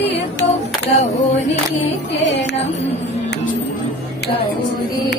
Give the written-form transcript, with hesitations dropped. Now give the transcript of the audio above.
തീർക്കു ഗൗരിക്കേണം Gauri.